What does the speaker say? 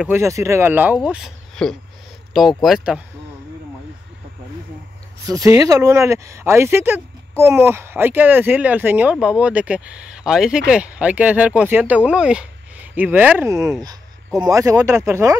Juicio así regalado, vos. Todo cuesta. Todo libre maíz está carísimo. Sí, solo una. Ahí sí que como hay que decirle al señor, babos, de que ahí sí que hay que ser consciente uno y ver cómo hacen otras personas.